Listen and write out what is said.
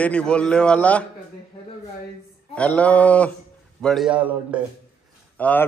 ये नहीं बोलने वाला। Hello guys. हेलो, बढ़िया लौंडे। और।